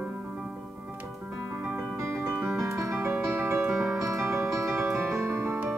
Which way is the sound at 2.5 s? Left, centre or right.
Right.